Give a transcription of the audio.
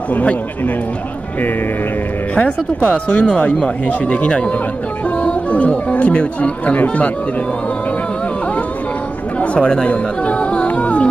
の、はい、速さとかそういうのは今は編集できないようになってます。もう決め打ち、決まってるの、触れないようになってます。